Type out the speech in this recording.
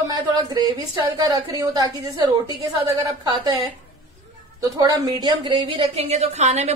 मैं थोड़ा gravy style का रख रही हूँ ताकि जैसे रोटी के साथ अगर आप खाते हैं तो थोड़ा मीडियम ग्रेवी रखेंगे तो खाने में।